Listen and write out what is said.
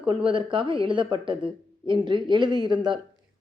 கொள்வதற்காக எழுதப்பட்டது என்று எழுதியிருந்தாள்.